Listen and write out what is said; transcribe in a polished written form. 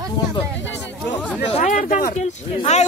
Даярданып келишкен. Ай.